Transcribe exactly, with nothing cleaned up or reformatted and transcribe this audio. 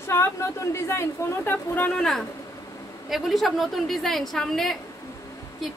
সব নতুন ডিজাইন, কোনোটা পুরানো না, এগুলি সব নতুন ডিজাইন। সামনে কি।